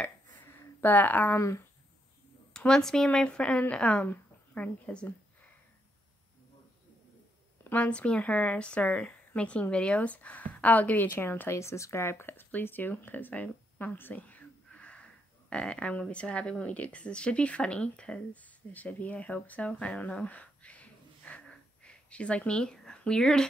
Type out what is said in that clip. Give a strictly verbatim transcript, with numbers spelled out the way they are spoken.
But, um, once me and my friend, um, friend, cousin, once me and her start making videos, I'll give you a channel and tell you to subscribe, because please do, because I honestly, I, I'm gonna be so happy when we do, because it should be funny, because it should be, I hope so, I don't know. She's like me, weird.